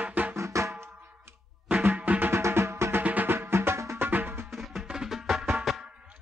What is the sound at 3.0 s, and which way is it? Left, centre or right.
Music, right.